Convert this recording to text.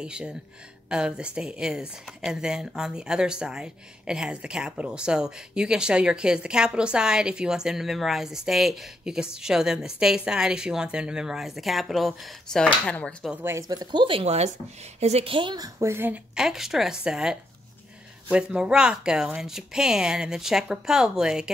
Of the state is. And then on the other side, it has the capital. So you can show your kids the capital side if you want them to memorize the state. You can show them the state side if you want them to memorize the capital. So it kind of works both ways. But the cool thing was, is it came with an extra set with Morocco and Japan and the Czech Republic.